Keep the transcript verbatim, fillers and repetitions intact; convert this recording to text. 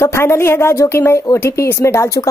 तो फाइनली है गाइस जो कि मैं O T P इसमें डाल चुका।